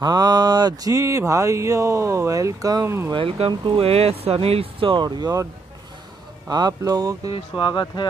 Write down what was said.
हाँ जी भाइयों, welcome to S Anil store. Your आप लोगों के स्वागत है।